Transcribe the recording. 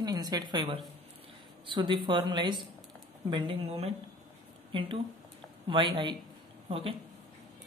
Inside fiber. So the formula is bending moment into yi. Okay.